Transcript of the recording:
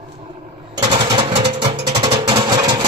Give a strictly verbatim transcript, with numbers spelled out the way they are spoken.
(no speech)